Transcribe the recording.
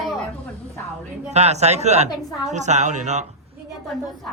แม่ผู้เป็นผู้สาวเลย ฟ้าใสคืออันผู้สาวนี่เนาะ ยืนยันตัวตน